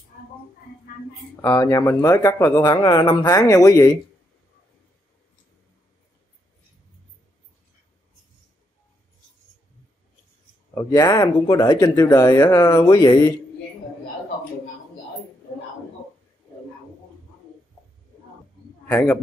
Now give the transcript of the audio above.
Nhà mình mới cắt là khoảng 5 tháng nha quý vị. Giá em cũng có để trên tiêu đề đó, quý vị. Hẹn gặp.